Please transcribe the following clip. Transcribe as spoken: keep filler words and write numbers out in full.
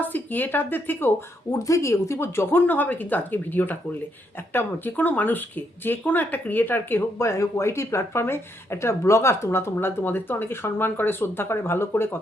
ক্রিয়েটারদের থেকেও ঊর্ধ্বে গিয়ে অতীব জঘন্যভাবে কিন্তু আজকে ভিডিওটা করলে। একটা যে কোনো মানুষকে, যে কোনো একটা ক্রিয়েটারকে হোক বা হোক, ওয়াইটি প্ল্যাটফর্মে একটা ব্লগার, তোমরা তোমরা তোমাদের তো অনেকে সম্মান করে, শ্রদ্ধা করে, ভালো করে কথা।